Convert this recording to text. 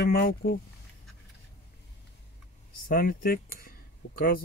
Малко. Sanitec показва.